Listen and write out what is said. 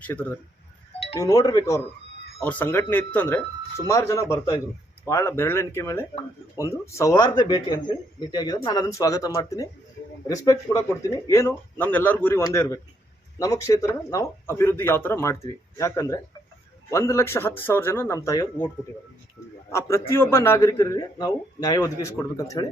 ಕ್ಷೇತ್ರದಲ್ಲಿ ನೀವು ನೋಡಿರ್ಬೇಕು, ಅವ್ರ ಸಂಘಟನೆ ಇತ್ತು ಅಂದರೆ ಸುಮಾರು ಜನ ಬರ್ತಾಯಿದ್ರು. ಭಾಳ ಬೆರಳೆಣಿಕೆ ಮೇಲೆ ಒಂದು ಸೌಹಾರ್ದ ಭೇಟಿ ಅಂತೇಳಿ ಭೇಟಿಯಾಗಿದ್ದಾರೆ. ನಾನು ಅದನ್ನು ಸ್ವಾಗತ ಮಾಡ್ತೀನಿ, ರೆಸ್ಪೆಕ್ಟ್ ಕೂಡ ಕೊಡ್ತೀನಿ. ಏನು, ನಮ್ದೆಲ್ಲರ ಗುರಿ ಒಂದೇ ಇರಬೇಕು, ನಮ್ಮ ಕ್ಷೇತ್ರನ ನಾವು ಅಭಿವೃದ್ಧಿ ಯಾವ ಥರ ಮಾಡ್ತೀವಿ. ಯಾಕಂದರೆ 1,10,000 ಜನ ನಮ್ಮ ತಾಯಿಯವ್ರು ವೋಟ್ ಕೊಟ್ಟಿದ್ದಾರೆ. ಆ ಪ್ರತಿಯೊಬ್ಬ ನಾಗರಿಕರಿಗೆ ನಾವು ನ್ಯಾಯ ಒದಗಿಸ್ಕೊಡ್ಬೇಕಂತ ಹೇಳಿ.